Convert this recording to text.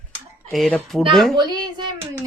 এটা পূর্বে বলি যে।